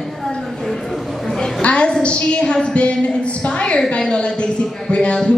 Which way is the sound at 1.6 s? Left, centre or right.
Left.